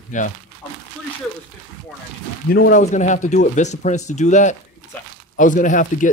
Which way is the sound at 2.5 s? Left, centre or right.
Left.